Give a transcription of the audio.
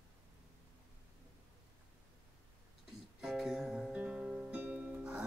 Die Decke.